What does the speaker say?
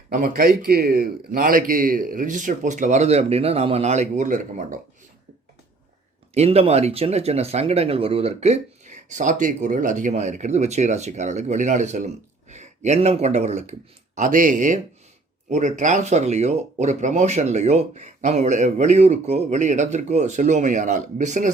நம்ம கைக்கு நாளைக்கு ரிஜிஸ்டர் போஸ்ட்டில் வருது அப்படின்னா நாம் நாளைக்கு ஊரில் இருக்க மாட்டோம். இந்த மாதிரி சின்ன சின்ன சங்கடங்கள் வருவதற்கு சாத்தியக்கூறுகள் அதிகமாக இருக்கிறது விருச்சிக ராசிக்காரர்களுக்கு, வெளிநாடு செல்லும் எண்ணம் கொண்டவர்களுக்கு. அதே ஒரு டிரான்ஸ்ஃபர்லேயோ ஒரு ப்ரமோஷன்லேயோ நம்ம வெளியூருக்கோ வெளி இடத்திற்கோ செல்வோமையானால் பிஸ்னஸ்.